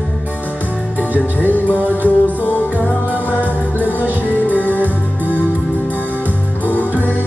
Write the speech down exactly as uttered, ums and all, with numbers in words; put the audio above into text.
အိမ်ပြန်ချိန်မှာကြိုဆိုကမ်းလမ်းလက်ရှိနေပြီ။ ဟိုတွေ့။